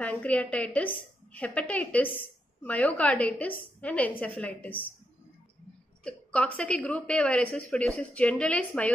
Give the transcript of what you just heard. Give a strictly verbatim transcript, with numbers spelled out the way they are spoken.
Pancreatitis, hepatitis, myocarditis and encephalitis. The Coxsackie group A viruses produces generalized